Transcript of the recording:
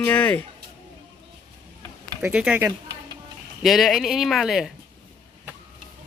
ไง ไปใกล้ๆกัน เดี๋ยวเดี๋ยวไอ้นี่มาเลย